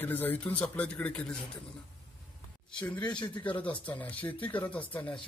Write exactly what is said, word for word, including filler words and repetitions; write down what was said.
केली जाते, इथून सप्लाय तिकडे केली जाते म्हणा. सेंद्रिय शेती करत असताना शेती करत असताना.